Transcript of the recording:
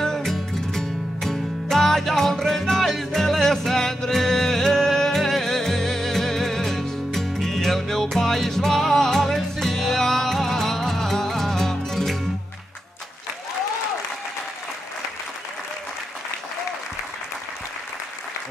D'allà on renaix de les cendres i el meu País Valencià.